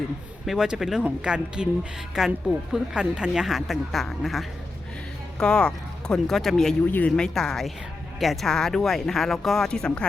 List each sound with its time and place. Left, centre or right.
0.4 s a woman's voice: centre
5.4 s speech: centre
6.9 s speech: centre
7.3 s speech: centre